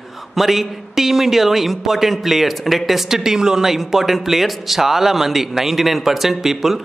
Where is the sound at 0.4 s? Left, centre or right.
Centre.